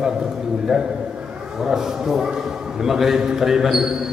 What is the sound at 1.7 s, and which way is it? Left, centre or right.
A man's voice, centre.